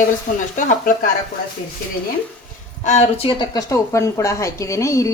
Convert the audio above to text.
Table ಸ್ಪೂನಷ್ಟು ಹಪ್ಪಳ ಖಾರ ಕೂಡ ಸೇರಿಸಿದ್ದೀನಿ. ರುಚಿಗೆ ತಕ್ಕಷ್ಟು ಉಪ್ಪನ್ನು ಕೂಡ ಹಾಕಿದ್ದೀನಿ. ಇಲ್ಲಿ.